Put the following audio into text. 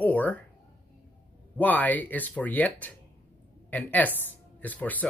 Or, Y is for yet, and S is for so.